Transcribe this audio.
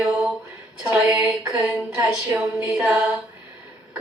저의 큰 탓이옵니다.